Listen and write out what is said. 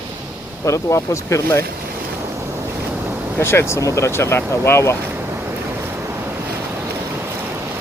परत वापस फिरलाय. कशा आहेत समुद्राच्या लाटा, वा वा.